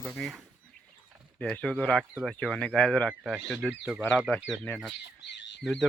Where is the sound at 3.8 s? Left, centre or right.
Centre.